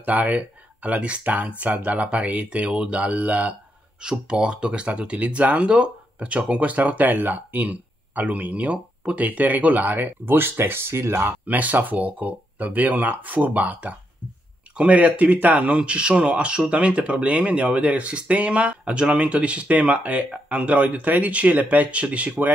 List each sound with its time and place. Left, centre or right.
0.0 s speech: right
4.0 s speech: centre; by 11.3 s right
11.4 s speech: right